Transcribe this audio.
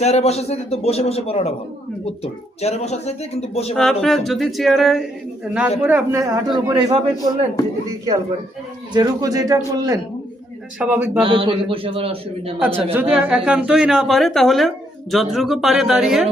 চেয়ারে বসার চাইতে তো বসে বসে পড়াটা ভালো, উত্তম। চেয়ারে বসার চাইতে কিন্তু বসে পড়াটা উত্তম। আপনি যদি চেয়ারে না করে আপনি হাঁটুর উপরে এইভাবে করলেন, এদিকে খেয়াল করেন যে রুকু যেটা করলেন স্বাভাবিকভাবে করলেন। বসে পড়া অসুবিধা। আচ্ছা, যদি একান্তই না পারে তাহলে যতটুকু পারে দাঁড়িয়ে।